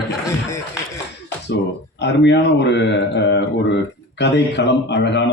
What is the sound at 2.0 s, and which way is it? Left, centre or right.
Speech, left.